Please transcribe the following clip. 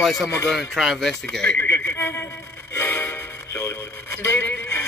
Place I'm gonna go and try and investigate.